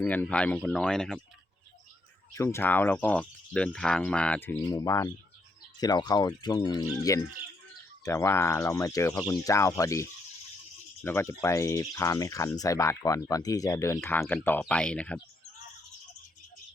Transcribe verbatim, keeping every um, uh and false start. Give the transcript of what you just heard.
เงินพายมงคลน้อยนะครับ ช่วงเช้าเราก็เดินทางมาถึงหมู่บ้าน ที่เราเข้าช่วงเย็น แต่ว่าเรามาเจอพระคุณเจ้าพอดี แล้วก็จะไปพาแม่ขันใส่บาตรก่อนก่อนที่จะเดินทางกันต่อไปนะครับ